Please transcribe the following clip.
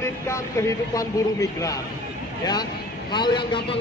Kehidupan buruh migran. Ya, hal yang gampang.